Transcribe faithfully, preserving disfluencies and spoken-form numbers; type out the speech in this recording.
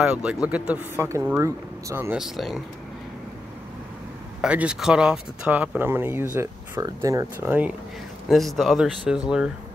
Like, look at the fucking roots on this thing. I just cut off the top and I'm gonna use it for dinner tonight. This is the other sizzler.